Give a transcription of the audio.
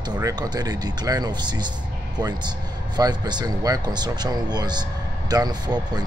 Recorded a decline of 6.5%, while construction was down 4.